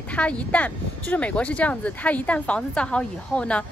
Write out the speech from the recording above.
它一旦就是美国是这样子，它一旦房子造好以后呢，